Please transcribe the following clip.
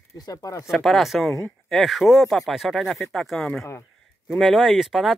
De separação. Separação, viu? É show, papai. Só tá aí na frente da câmera. Ah. E o melhor é isso, pra nada.